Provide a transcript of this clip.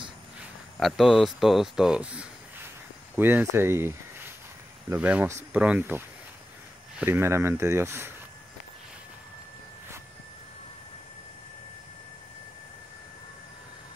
A todos, todos, todos. Cuídense y los vemos pronto. Primeramente Dios.